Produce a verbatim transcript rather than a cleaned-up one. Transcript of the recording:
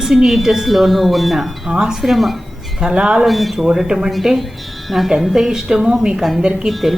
ఎన్సినీటస్లోనూ ఉన్న ఆశ్రమ స్థలాలను చూడటం అంటే నాకెంత ఇష్టమో మీకు అందరికీ తెలుసు.